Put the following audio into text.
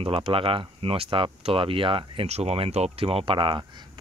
La plaga no está todavía en su momento óptimo para